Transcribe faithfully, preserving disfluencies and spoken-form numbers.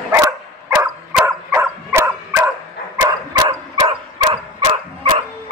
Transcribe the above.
(no speech)